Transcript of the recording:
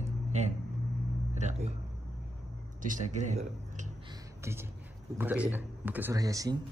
Kan? Ada. Tu Instagram. Okay. Buka surah Yasin.